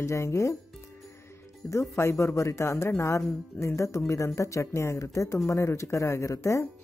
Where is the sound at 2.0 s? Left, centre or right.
Left.